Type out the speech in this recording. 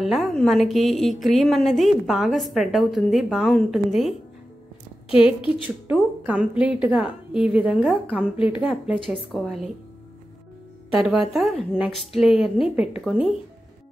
మనకి ఈ క్రీమ్ అన్నది బాగా స్ప్రెడ్ అవుతుంది, బాగుంటుంది. కేక్కి చుట్టూ కంప్లీట్గా ఈ విధంగా కంప్లీట్గా అప్లై చేసుకోవాలి. తర్వాత నెక్స్ట్ లేయర్ని పెట్టుకొని.